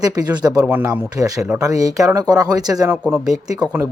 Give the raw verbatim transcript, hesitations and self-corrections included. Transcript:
পীযূষ দেববর্মার নাম উঠে আসে। লটারি এই কারণে করা হয়েছে যেন কোনো ব্যক্তি কখনো।